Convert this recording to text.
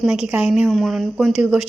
नाही की काही नाही हो म्हणून कोणतीच गोष्ट.